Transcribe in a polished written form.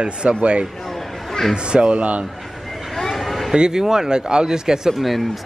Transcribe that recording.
Had a Subway in so long. Like if you want, like I'll just get something in.